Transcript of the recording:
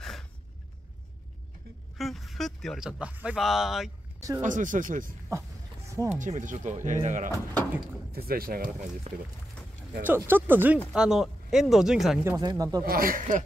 ふ、ふって言われちゃった。バイバーイ。あ、そうです、そうです、そうです。あ、そうなんです。チームでちょっとやりながら、手伝いしながらって感じですけど。ちょっと遠藤純喜さんに似てません？なんとなく。